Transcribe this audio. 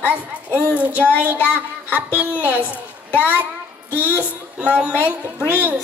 Us enjoy the happiness that this moment brings.